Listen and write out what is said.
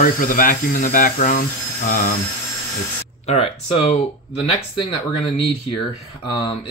Sorry for the vacuum in the background. All right, so the next thing that we're gonna need here